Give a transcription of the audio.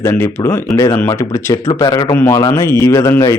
ఇప్పుడు ఉండేదన్నమాట. ఇప్పుడు చెట్లు పెరగటం మూలాన ఈ విధంగా.